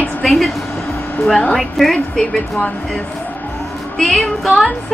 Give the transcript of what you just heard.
Explained it well. My third favorite one is Team Concept.